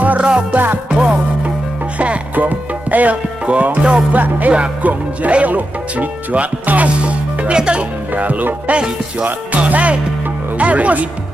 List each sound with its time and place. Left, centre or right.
0.2 s music: centre
0.5 s speech: right
0.8 s music: right
4.1 s speech: right
6.9 s music: right
8.1 s speech: right
9.2 s music: right
10.6 s speech: right